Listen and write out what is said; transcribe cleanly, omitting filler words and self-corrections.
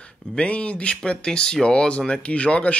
Bem despretensiosa, né? Que joga as